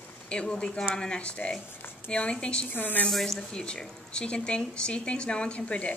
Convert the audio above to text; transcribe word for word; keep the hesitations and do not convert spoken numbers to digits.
It will be gone the next day. The only thing she can remember is the future. She can think, see things no one can predict.